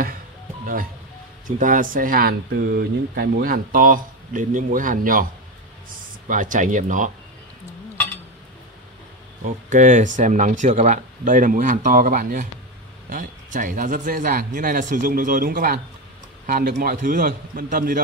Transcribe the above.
Đây, chúng ta sẽ hàn từ những cái mối hàn to đến những mối hàn nhỏ và trải nghiệm nó. Ok, xem nắng chưa các bạn. Đây là mối hàn to các bạn nhé. Đấy, chảy ra rất dễ dàng. Như này là sử dụng được rồi đúng không các bạn? Hàn được mọi thứ rồi, bận tâm gì đâu.